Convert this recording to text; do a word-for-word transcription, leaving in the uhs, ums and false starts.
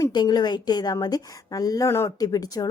മിനിറ്റെങ്കിലും വെയിറ്റ് ചെയ്താൽ മതി, നല്ലോണം ഒട്ടി പിടിച്ചോളും.